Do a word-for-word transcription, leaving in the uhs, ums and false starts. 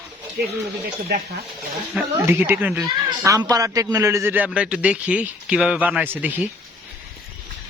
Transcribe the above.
টেকনোলজিটা একটু দেখা। দেখি টেকনোলজি, আমপাড়া টেকনোলজিটা আমরা একটু দেখি কিভাবে বানাইছে দেখি।